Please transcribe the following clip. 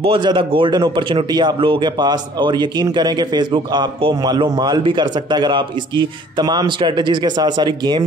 बहुत ज़्यादा golden opportunity है आप लोगों के पास और यकीन करें कि फेसबुक आपको मालो माल भी कर सकता है अगर आप इसकी तमाम स्ट्रेटजीज़ के साथ सारी गेम।